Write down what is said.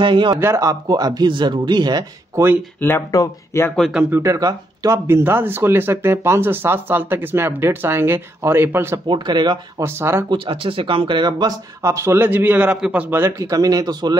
है ही। अगर आपको अभी ज़रूरी है कोई लैपटॉप या कोई कंप्यूटर का तो आप बिंदास इसको ले सकते हैं। 5 से 7 साल तक इसमें अपडेट्स आएंगे और एप्पल सपोर्ट करेगा और सारा कुछ अच्छे से काम करेगा। बस आप 16 GB अगर आपके पास बजट की कमी नहीं तो 16